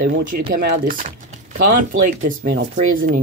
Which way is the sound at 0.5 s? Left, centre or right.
Right.